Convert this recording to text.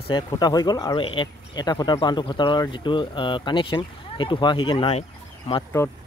আছে, খুঁটা হৈ গ'ল আৰু এটা খুঁটাৰ পৰা আনটো খুঁটাৰ যিটো কানেকশ্যন, সেইটো হোৱা সিগে নাই মাত্ৰ।